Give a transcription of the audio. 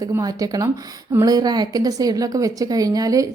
മാറ്റിയേക്കണം. നമ്മൾ ഈ റാക്കിന്റെ സൈഡിലൊക്കെ വെച്ച് കഴിഞ്ഞാൽ